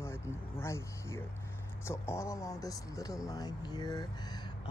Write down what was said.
Garden right here. So all along this little line here,